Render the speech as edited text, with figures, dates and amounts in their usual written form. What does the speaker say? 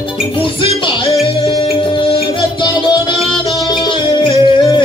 Muzima, re tọbọ nana.